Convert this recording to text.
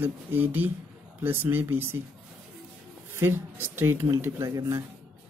मतलब AD plus में BC, फिर स्ट्रेट मल्टीप्लाई करना है।